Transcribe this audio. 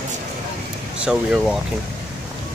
So we are walking.